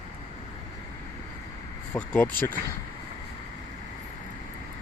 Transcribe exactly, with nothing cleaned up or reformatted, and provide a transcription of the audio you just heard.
Фаркопчик.